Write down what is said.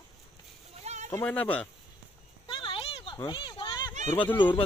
Kau main apa? Hah? Hormat dulu, hormat.